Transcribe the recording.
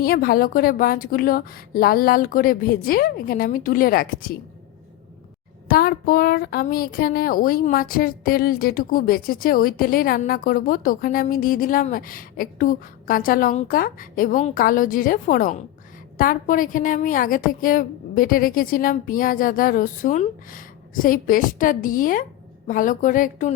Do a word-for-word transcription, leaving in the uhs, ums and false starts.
নিয়ে ভালো করে মাছগুলো লাল লাল করে ভেজে এখানে আমি তুলে রাখছি। তারপর আমি এখানে ওই মাছের তেল যেটুকু বেঁচেছে ওই তেলেই রান্না করব। তো ওখানে আমি দিয়ে দিলাম একটু কাঁচা লঙ্কা এবং কালো জিরে ফোড়ন। তারপর এখানে আমি আগে থেকে বেটে রেখেছিলাম পেঁয়াজ, আদা, রসুন, সেই পেস্টটা দিয়ে ভালো করে একটু।